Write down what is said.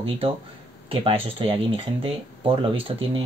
Poquito, que para eso estoy aquí, mi gente. Por lo visto tiene.